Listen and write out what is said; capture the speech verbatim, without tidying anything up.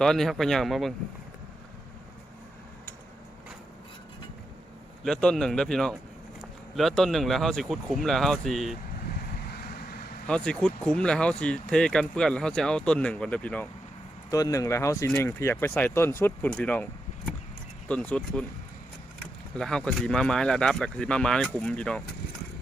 ตอนนี้ครับก็ย่างมาเบิ่ง เหลือต้นหนึ่งเด้อพี่น้อง เหลือต้นหนึ่งแล้วเฮาสิขุดคุ้มแล้วเฮาสิ เฮาสิขุดคุ้มแล้วเฮาสิเทกันเปื้อนแล้วเฮาสิเอาต้นหนึ่งก่อนเด้อพี่น้อง ต้นหนึ่งแล้วเฮาสิเน่งเพียกไปใส่ต้นสุดพุ่นพี่น้อง ต้นสุดพุ่น แล้วเฮาก็สิมาไม้ระดับแล้วก็สิมาไม้ขุมพี่น้อง